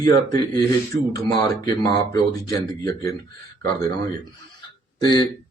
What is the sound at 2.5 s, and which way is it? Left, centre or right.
Speech, centre.